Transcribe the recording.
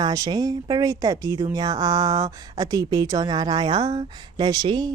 ရှင်ပရိသတ်ပြည်သူများအားအသိပေးကြော်ညာထားရာလက်ရှိ။